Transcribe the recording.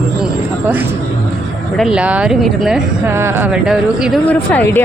അപ്പോൾ ഇവിടെ എല്ലാവരും ഇരുന്ന് അവരുടെ ഒരു ഇതും ഒരു ഫ്രൈഡേ.